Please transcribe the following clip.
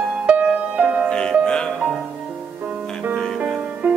Amen and amen.